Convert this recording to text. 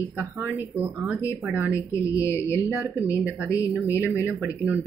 கஹானி கோ Aake படானே K லியே, எல்லாருக்குமே இந்த கதையை இன்னும் மேலும் மேலும் படிக்கணுன்ற.